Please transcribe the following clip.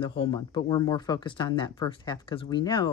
The whole month, but we're more focused on that first half because we know.